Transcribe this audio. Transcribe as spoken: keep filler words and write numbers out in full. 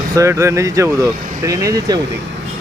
Sir, ड्रेनेजीचें उदक. ड्रेनेजीचें उदीक.